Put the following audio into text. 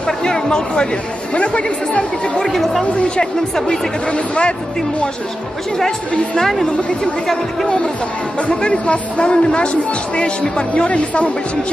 Партнеры в Молдове. Мы находимся в Санкт-Петербурге на самом замечательном событии, которое называется «Ты можешь». Очень жаль, что вы не с нами, но мы хотим хотя бы таким образом познакомить вас с самыми нашими вышестоящими партнерами, самым большим.